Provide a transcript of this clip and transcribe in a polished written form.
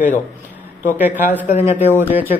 કર્યો? તો કે ખાસ કરીને તેઓ જે છે.